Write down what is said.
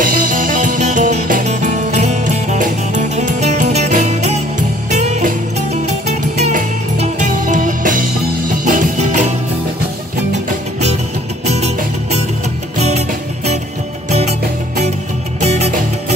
(no speech)